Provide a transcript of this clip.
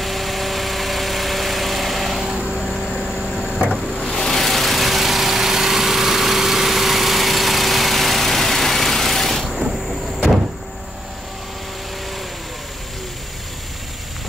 (no speech)